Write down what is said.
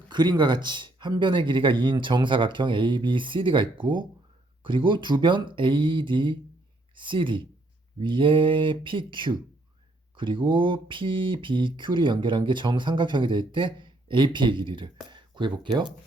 그림과 같이 한 변의 길이가 2인 정사각형 ABCD가 있고 그리고 두 변 ADCD 위에 PQ 그리고 PBQ를 연결한 게 정삼각형이 될 때 AP의 길이를 구해볼게요.